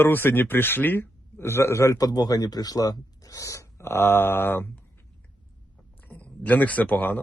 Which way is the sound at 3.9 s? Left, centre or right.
Left.